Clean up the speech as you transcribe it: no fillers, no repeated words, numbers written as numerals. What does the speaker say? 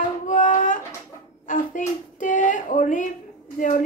Agua, aceite de oliva.